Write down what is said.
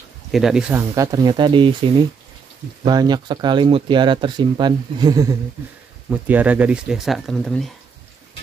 Tidak disangka ternyata di sini banyak sekali mutiara tersimpan. Mutiara gadis desa, teman-teman ya.